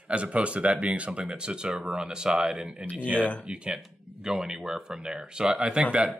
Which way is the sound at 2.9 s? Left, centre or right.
Right.